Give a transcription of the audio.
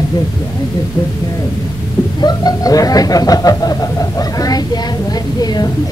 I just took care of you. All right, Dad, what'd you do?